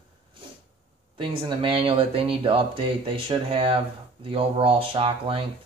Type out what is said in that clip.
Things in the manual that they need to update. They should have the overall shock length.